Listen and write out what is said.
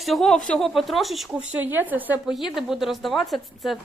Всього, всього потрошечку, все є, це все поїде, буде роздаватися. Це.